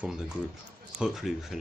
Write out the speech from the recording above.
From the group. Hopefully we finish.